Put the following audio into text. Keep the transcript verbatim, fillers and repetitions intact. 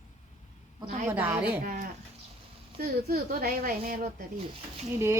บ่ธรรมดาเด้ หลายใบแล้วก็ซื้อซื้อตัวใดไว้แม่ลอตเตอรี่ นี่เด้